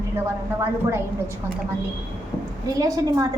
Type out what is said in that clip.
కానీ ఉన్న వాళ్ళు కూడా అయి ఉండొచ్చు కొంతమంది. రిలేషన్ని మాత్రం.